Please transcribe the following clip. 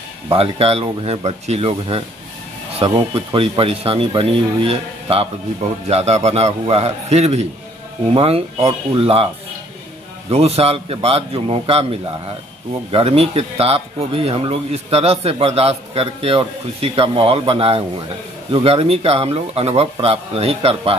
बालिका लोग हैं, बच्ची लोग हैं, सबों को थोड़ी परेशानी बनी हुई है, ताप भी बहुत ज़्यादा बना हुआ है, फिर भी उमंग और उल्लास 2 साल के बाद जो मौका मिला है तो वो गर्मी के ताप को भी हम लोग इस तरह से बर्दाश्त करके और खुशी का माहौल बनाए हुए हैं जो गर्मी का हम लोग अनुभव प्राप्त नहीं कर पा।